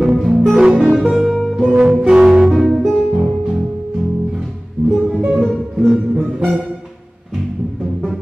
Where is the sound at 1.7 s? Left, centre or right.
Centre.